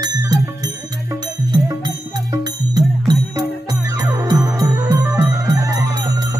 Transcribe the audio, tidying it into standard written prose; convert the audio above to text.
அடியே நடி என்றே வஞ்சம் உன்னை அணிவது தான்.